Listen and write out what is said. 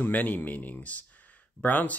Many meanings. Brown.